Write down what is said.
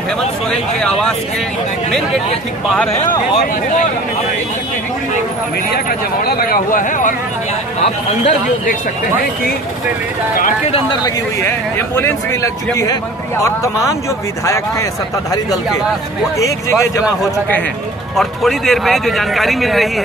हेमंत सोरेन के आवास के मेन गेट के ठीक बाहर है और वो आप देख सकते हैं कि मीडिया का जमावड़ा लगा हुआ है और आप अंदर जो देख सकते हैं कि कारकेड अंदर लगी हुई है, एम्बुलेंस भी लग चुकी है और तमाम जो विधायक हैं सत्ताधारी दल के वो एक जगह जमा हो चुके हैं। और थोड़ी देर में जो जानकारी मिल रही है।